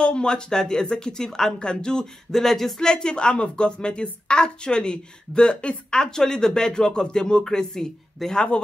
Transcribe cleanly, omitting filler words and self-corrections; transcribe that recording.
Much that the executive arm can do. The legislative arm of government is actually the bedrock of democracy. They have over